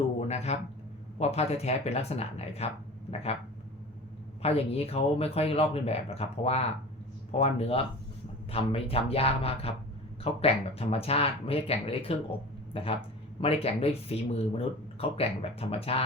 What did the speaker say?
ดูนะครับ ว่าผ้าแท้ๆเป็นลักษณะไหนครับนะครับ ผ้าอย่างนี้เขาไม่ค่อยลอกเลียนแบบนะครับ เพราะว่าเนื้อ ทำยากมากครับเขาแกร่งแบบธรรมชาติ ไม่ใช่แกร่งด้วยเครื่องอบนะครับ ไม่ได้แกร่งด้วยฝีมือมนุษย์เขาแกร่งแบบธรรมชาติ